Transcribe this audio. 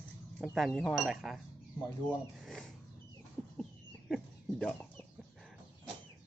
น้ำตาลยี่ห้ออะไรคะ หมอยร่วง อีดอก